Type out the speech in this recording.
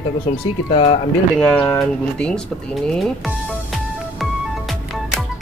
Kita konsumsi, kita ambil dengan gunting seperti ini.